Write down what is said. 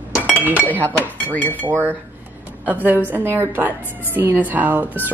I usually have like 3 or 4 of those in there, but seeing as how the store